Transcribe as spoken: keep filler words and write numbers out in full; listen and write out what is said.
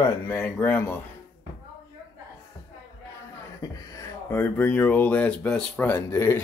Friend, man, Grandma. No, your best friend, Grandma. Oh, you bring your old ass best friend, dude.